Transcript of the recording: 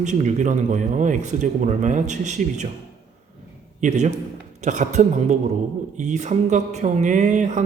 36이라는 거예요. x제곱은 얼마야? 70이죠. 이해되죠? 자, 같은 방법으로 이 삼각형의 한